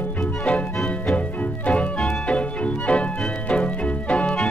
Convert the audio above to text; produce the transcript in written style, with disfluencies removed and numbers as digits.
(no speech)